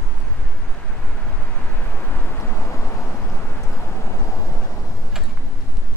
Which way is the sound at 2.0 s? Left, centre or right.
Left.